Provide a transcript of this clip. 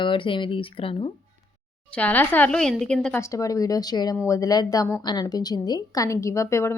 Words ఏమి తీసుకురాను. చాలాసార్లు ఎందుకింత కష్టపడి వీడియోస్ చేయడము, వదిలేద్దాము అని అనిపించింది. కానీ గివ్ అప్ ఇవ్వడం.